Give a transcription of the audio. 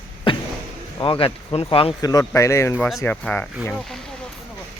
อ๋อก็ขนของขึ้นรถไปเลยแมันบ่เสื้อผ้าอิหยัง เออคนขับรถเพิ่นบ่